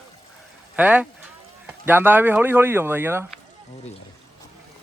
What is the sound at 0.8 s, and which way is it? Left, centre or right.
Speech, centre.